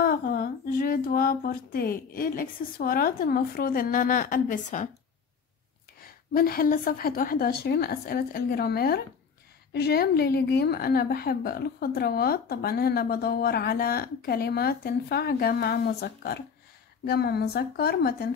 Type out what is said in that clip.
Je dois porter، إيه الاكسسوارات المفروض ان أنا البسها؟ بنحل صفحة 21 أسئلة ال grammaire. J'aime les légumes، أنا بحب الخضروات. طبعا هنا بدور على كلمة تنفع جمع مذكر، جمع مذكر ما تنفع.